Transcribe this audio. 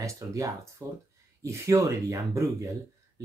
Maestro di Hartford, I fiori di Jan Bruegel,